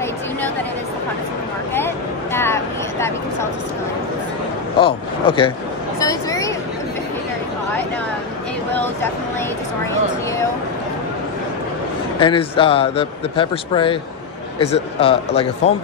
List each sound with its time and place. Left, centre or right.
2.3 s vehicle: centre
4.7 s a man's voice: centre
5.9 s a sound: centre
12.2 s a man's voice: centre